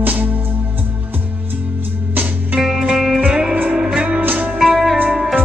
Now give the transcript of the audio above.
(no speech)